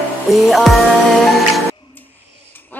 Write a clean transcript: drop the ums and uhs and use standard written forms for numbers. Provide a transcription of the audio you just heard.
We are.